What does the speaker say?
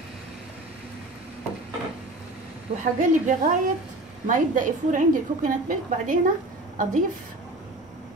وحقلب لغاية ما يبدأ يفور عندي ال coconut milk، بعدين أضيف.